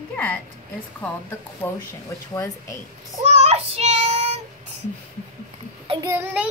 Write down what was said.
Get is called the quotient, which was 8. Quotient!